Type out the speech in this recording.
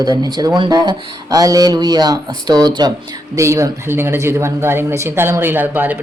തന്നെ. അതുകൊണ്ട് ഹല്ലേലൂയ, സ്തോത്രം. ദൈവം നിങ്ങളുടെ ജീവിത വൻ കാര്യങ്ങളെ ചെയ്യും. തലമുറയിൽ അത് ഭാരപ്പെട്ട.